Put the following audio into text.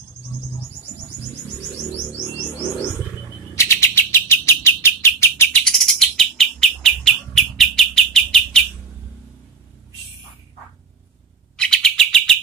(no speech)